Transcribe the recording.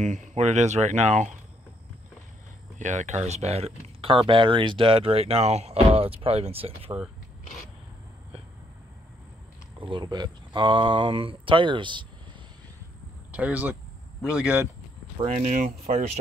What it is right now. Yeah, the car battery's dead right now. It's probably been sitting for a little bit. Tires look really good. Brand new Firestone.